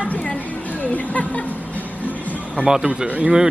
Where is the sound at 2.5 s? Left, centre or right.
Centre.